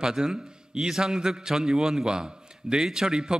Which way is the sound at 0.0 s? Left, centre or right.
Centre.